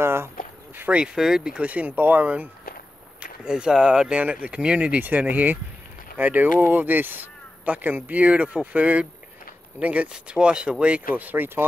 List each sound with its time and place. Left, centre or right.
0.0 s a sound: right
0.8 s speech: centre
1.1 s speech: centre; by 2.5 s right
3.2 s speech: centre; by 11.6 s right